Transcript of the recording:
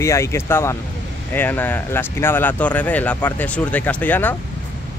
Y que estaban en la esquina de la Torre B, en la parte sur de Castellana.